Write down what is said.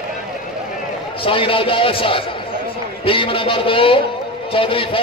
Sai Raja Ehsan. Team number 2 Chaudhary.